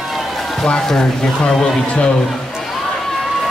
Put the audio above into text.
Placard, your car will be towed.